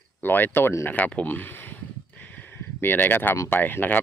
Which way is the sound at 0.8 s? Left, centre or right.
Centre.